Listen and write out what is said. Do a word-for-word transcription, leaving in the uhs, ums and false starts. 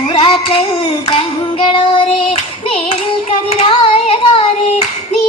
നൂറാറ്റൽ തങ്ങളോരെ നേരിൽ കതിരായതാരേ. നീ.